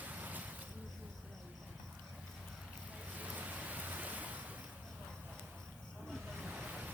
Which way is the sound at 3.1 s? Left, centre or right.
Right.